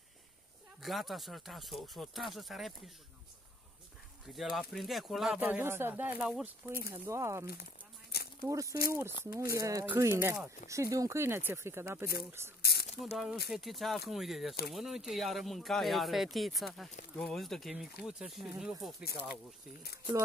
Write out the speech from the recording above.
Gata să-l tras, s-o tras să repede. Că de la prindea cu laba. Te duci să dai la urs pâine, Doamne. Ursul e urs, nu e câine. Și de un câine ți-e frică, da, pe de urs. Nu, dar fetița acum e de să mănânce, iară mânca, iară. Fetița. Eu am văzut că e micuță și nu i-a fost frică la urs, știi?